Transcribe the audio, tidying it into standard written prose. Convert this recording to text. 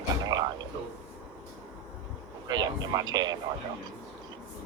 กันทั้งหลาย ผมก็อยากจะมาแชร์หน่อยเนาะ